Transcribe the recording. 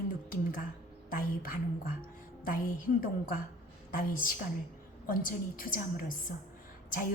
느낌과 나의 반응과 나의 행동과 나의 시간을 온전히 투자함으로써 자유.